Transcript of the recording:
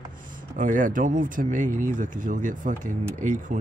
Oh yeah, don't move to Maine either, because you'll get fucking acorn.